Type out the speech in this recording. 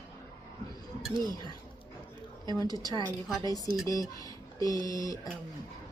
นี่ค่ะ I want to try because I see they